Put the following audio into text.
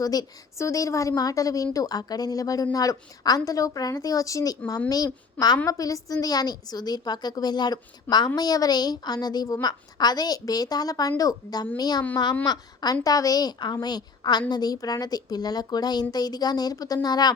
సుధీర్ వారి మాటలు వింటూ అక్కడే నిలబడున్నాడు. అంతలో ప్రణతి వచ్చింది. మమ్మీ, మా అమ్మ పిలుస్తుంది అని సుధీర్ పక్కకు వెళ్ళాడు. మా అమ్మ ఎవరే అన్నది ఉమ. అదే బేతాల పండు డమ్మీ అమ్మ అమ్మ అంటావే ఆమె అన్నది ప్రణతి. పిల్లలకు కూడా ఇంత ఇదిగా నేర్పుతున్నారా?